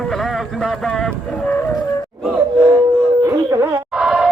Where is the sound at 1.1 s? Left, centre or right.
Centre.